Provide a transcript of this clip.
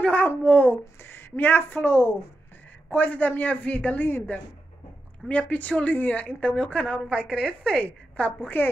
Meu amor, minha flor, coisa da minha vida, linda, minha pitulinha. Então meu canal não vai crescer, sabe por quê?